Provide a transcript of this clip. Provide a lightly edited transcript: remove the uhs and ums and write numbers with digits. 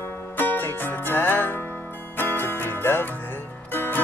Takes the time to be lovely.